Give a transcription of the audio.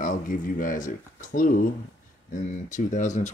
I'll give you guys a clue. In 2020.